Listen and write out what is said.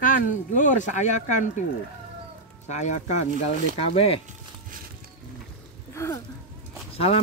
Kan lur saayakan tuh. Saayakan gal DKB. Salam.